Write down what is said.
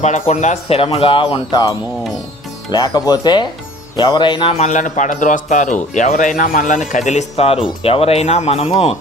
పడకుండా స్థిరముగా ఉంటాము. లేకపోతే ఎవరైనా మనల్ని పడద్రోస్తారు, ఎవరైనా మనల్ని కదిలిస్తారు, ఎవరైనా మనము